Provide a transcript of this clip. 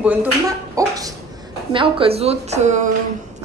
Plimbându-mă, ops, mi-au căzut.